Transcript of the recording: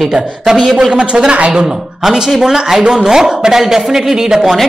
Later. कभी ये बोल के मत छोड़ देना I don't know, हमेशा ही बोलना I don't know but I definitely read upon it.